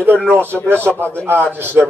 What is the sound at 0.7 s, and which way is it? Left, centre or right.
A man's voice, right.